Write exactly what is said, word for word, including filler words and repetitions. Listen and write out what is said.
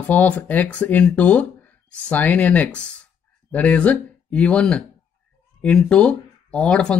F of x into sine n x, that is even into odd function.